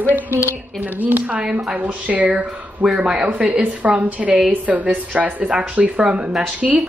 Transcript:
With me. In the meantime, I will share where my outfit is from today. So this dress is actually from Meshki.